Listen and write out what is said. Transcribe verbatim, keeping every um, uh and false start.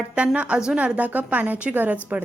वाटताना अजून अर्धा कप पाण्याची गरज पडते.